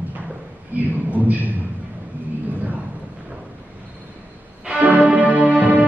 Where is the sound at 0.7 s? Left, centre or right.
Right.